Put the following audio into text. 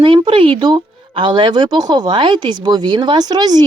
Ним прийду, але ви поховаєтесь, бо він вас розірве.